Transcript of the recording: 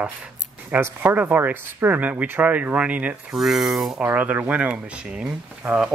As part of our experiment, we tried running it through our other winnow machine.